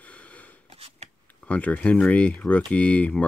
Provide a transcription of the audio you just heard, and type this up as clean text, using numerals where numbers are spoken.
Hunter Henry, rookie.